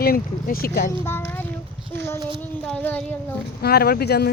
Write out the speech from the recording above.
എനിക്ക് രക്ഷിക്കാൻ. ആരെ പഠിപ്പിച്ചന്ന്?